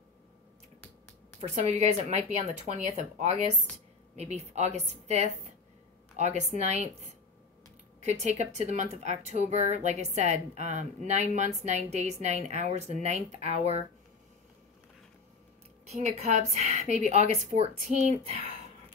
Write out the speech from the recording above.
For some of you guys, it might be on the 20th of August, maybe August 5th, August 9th. Could take up to the month of October. Like I said, 9 months, 9 days, 9 hours, the ninth hour. King of Cups, maybe August 14th.